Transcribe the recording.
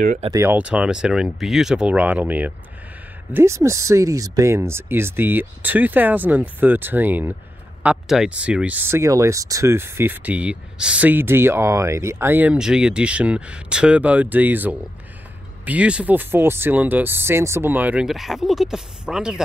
At the Oldtimer Centre in beautiful Rydalmere. This Mercedes-Benz is the 2013 Update Series CLS 250 CDI, the AMG Edition Turbo Diesel. Beautiful four-cylinder, sensible motoring, but have a look at the front of that.